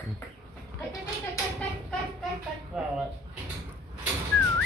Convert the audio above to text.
Cách cách cách cách cách cách cách cách vào lại.